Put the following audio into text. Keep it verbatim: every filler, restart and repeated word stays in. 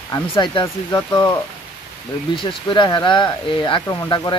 আমি চাইতাছি যত বিশেষ করে হেরা এই আক্রমণটা করে।